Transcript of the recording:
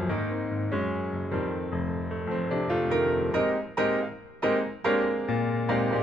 (no speech)